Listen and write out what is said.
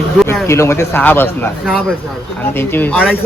1 kilo मध्ये सहा बसणार. सहा बसणार. आणि त्यांची 250.